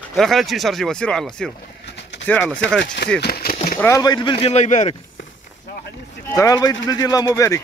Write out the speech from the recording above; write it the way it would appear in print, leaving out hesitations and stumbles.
راه خلينا هادشي نشارجيوها. سيروا على الله، سيروا، سير على الله، سير خلي هادشي، سير. راه البيض البلدي الله يبارك، ترى البيض البلدي اللهم بارك.